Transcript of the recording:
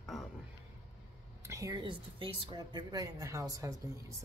Here is the face scrub everybody in the house has been using.